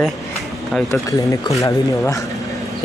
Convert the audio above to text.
अभी तक क्लिनिक खुला भी नहीं होगा।